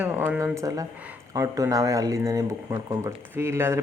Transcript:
ಒಂದೊಂದು ಸಲ ಆಟೋ ನಾವೇ ಅಲ್ಲಿಂದಲೇ ಬುಕ್ ಮಾಡ್ಕೊಂಡು ಬರ್ತೀವಿ, ಇಲ್ಲಾಂದರೆ.